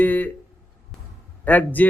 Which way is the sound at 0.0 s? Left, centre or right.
Left.